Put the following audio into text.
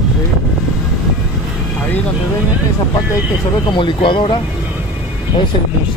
¿Sí? Ahí donde ven esa parte ahí que se ve como licuadora, es el museo.